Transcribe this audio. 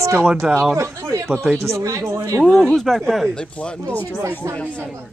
Going down, but they just... Ooh, who's back there? They plot and destruction.